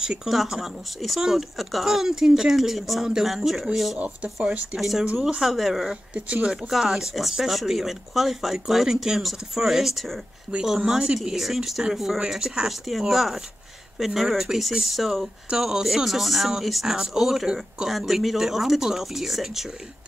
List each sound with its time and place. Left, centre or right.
0.0 s speech: centre
4.0 s speech: centre
4.7 s speech: centre
6.1 s speech: right
6.5 s speech: centre